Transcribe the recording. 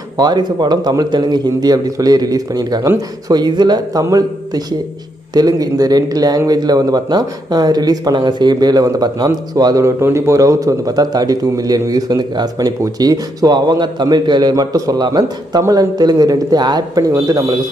வாரிசு படம் தமிழ், தெலுங்கு, ஹிந்தி அப்படின்னு சொல்லி ரிலீஸ் பண்ணியிருக்காங்க. ஸோ இதில் தமிழ், தெலுங்கு இந்த ரெண்டு லாங்குவேஜில் வந்து பார்த்தீங்கன்னா ரிலீஸ் பண்ணாங்க சேம் டேயில் வந்து பார்த்தீங்கன்னா. ஸோ அதோட 24 ஹவர்ஸ் வந்து பார்த்தா 32 மில்லியன் வியூஸ் வந்து கிராஸ் பண்ணி போச்சு. ஸோ அவங்க தமிழ் ட்ரெய்லர் மட்டும் சொல்லாமல் தமிழ் அண்ட் தெலுங்கு ரெண்டுத்தையும் ஆட் பண்ணி வந்து நம்மளுக்கு.